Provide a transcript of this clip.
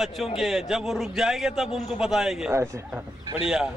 बच्चों के, जब वो रुक जाएंगे तब उनको बताएंगे। अच्छा। बढ़िया।